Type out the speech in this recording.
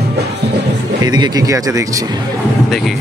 এইদিকে কী কী আছে দেখছি, দেখি।